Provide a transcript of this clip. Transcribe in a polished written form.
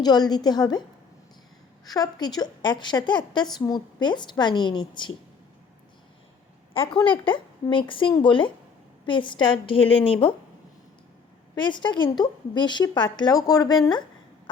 জল দিতে হবে। সব কিছু একসাথে একটা স্মুথ পেস্ট বানিয়ে নিচ্ছি। এখন একটা মিক্সিং বলে পেস্টটা ঢেলে নিব। পেস্টটা কিন্তু বেশি পাতলাও করবেন না।